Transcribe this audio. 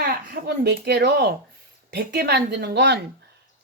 화분 몇 개로 100개 만드는 건.